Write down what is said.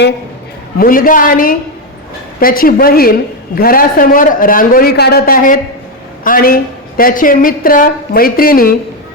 मुलगा आणि त्याची बहीण घरासमोर रांगोळी काढत आहेत आणि त्याचे मित्र मैत्रिणी.